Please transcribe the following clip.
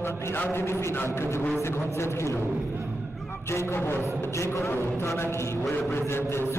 Tapis A demi-finale, catégorie 57 kg. Jacobo Tanaki will represent.